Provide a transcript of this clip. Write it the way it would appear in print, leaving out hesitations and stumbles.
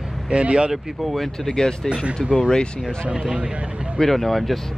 And the other people went to the gas station to go racing or something. We don't know. I'm just